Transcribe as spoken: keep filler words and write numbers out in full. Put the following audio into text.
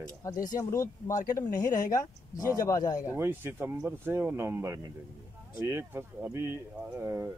हाँ, देसी अमरूद मार्केट में नहीं रहेगा, ये जब आ जाएगा। तो वही सितंबर से और नवंबर में देंगे। एक फसल अभी।